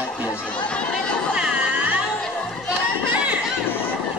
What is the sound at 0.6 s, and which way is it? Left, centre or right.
Chatter, centre.